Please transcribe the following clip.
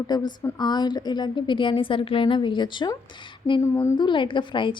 Table spoon oil, ఇలాగే బిర్యానీ సరుకులైనా వేయొచ్చు. నేను ముందు లైట్గా ఫ్రై.